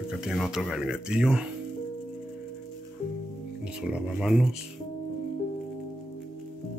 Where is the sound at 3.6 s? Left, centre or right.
Centre.